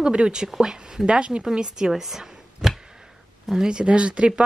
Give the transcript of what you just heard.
Брючек. Ой, даже не поместилась. Вон, видите, даже три.